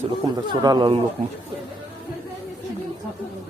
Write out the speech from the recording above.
Lokum da sura lalım lokum.